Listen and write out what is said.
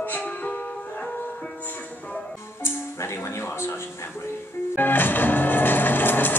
Ready when you are, Sergeant Pembry.